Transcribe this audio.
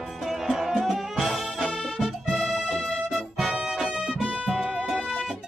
(no speech)